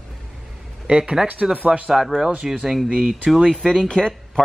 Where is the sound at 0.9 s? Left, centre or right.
Centre.